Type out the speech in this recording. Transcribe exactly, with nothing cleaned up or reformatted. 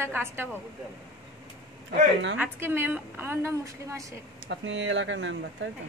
কাজটা হোক। আপনার নাম? আজকে ম্যাম, আমার নাম মুসলিমা শেখ। আপনি এই এলাকার মেম্বার, তাই তো?